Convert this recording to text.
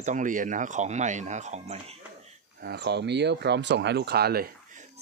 ต้องเรียนนะของใหม่นะของใหม่ ของมีเยอะพร้อมส่งให้ลูกค้าเลย